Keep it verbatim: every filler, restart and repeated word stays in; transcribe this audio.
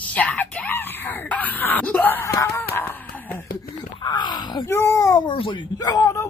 Sugar! No, mercy! No, no.